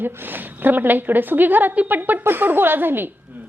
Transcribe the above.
तर म्हटलं इकडे सगळी घरातली पटपट पटपट गोळा झाली.